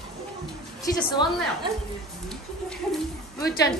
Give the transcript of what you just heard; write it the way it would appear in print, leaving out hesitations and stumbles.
しーちゃん座んなよ。ぶーちゃん。